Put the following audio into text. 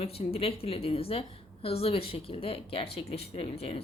İçin dilek dilediğinizde hızlı bir şekilde gerçekleştirebileceğiniz.